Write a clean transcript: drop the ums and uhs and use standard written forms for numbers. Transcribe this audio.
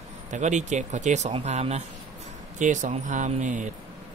แต่ก็ดีกว่า J2 Prime นะ J2 Prime เนี่ย